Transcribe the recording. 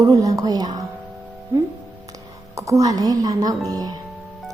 တို့လမ်းခွဲရအောင်ဟမ်ကိုကိုကလည်းလာနောက်နေရဲ့။